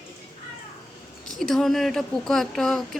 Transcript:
কী ধরনের এটা পোকা একটা।